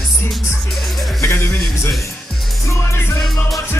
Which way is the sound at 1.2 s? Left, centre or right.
Left.